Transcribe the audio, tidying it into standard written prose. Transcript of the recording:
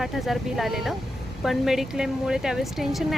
8,000 bill आलेलं, पण मेडिक्लेममुळे त्यावेळेस टेन्शन नाही.